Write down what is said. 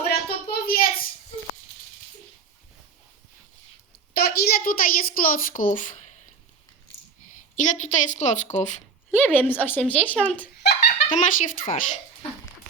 Dobra, to powiedz. To ile tutaj jest klocków? Ile tutaj jest klocków? Nie wiem, z 80? To masz je w twarz.